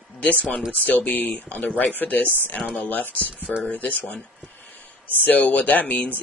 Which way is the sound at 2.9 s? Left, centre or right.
Left.